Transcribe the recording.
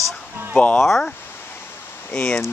Bar, and